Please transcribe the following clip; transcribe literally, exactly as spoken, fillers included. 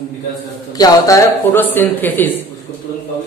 क्या होता है? फोटोसिंथेसिस।